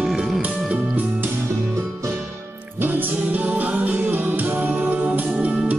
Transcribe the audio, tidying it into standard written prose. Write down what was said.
Once in a while you won't go.